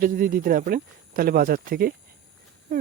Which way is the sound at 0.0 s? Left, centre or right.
Right.